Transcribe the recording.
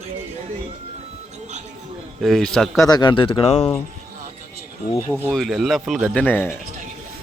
ಏಯ್, ಸಖತ್ತಾಗಿ ಕಾಣ್ತೈತೆ ಕಣೋ. ಓಹೋಹೋ, ಇಲ್ಲೆಲ್ಲ ಫುಲ್ ಗದ್ದೆನೆ.